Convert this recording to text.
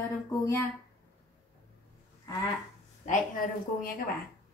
Rơm cu nha. Đấy, hơi rơm cu nha các bạn.